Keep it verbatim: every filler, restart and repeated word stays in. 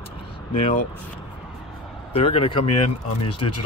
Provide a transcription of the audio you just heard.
Now, they're gonna come in on these digital